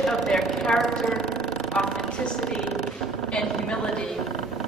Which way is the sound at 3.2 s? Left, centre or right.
Left.